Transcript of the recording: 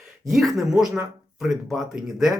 Їх не можна придбати ніде.